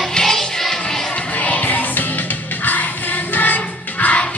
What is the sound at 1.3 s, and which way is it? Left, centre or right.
Music, left.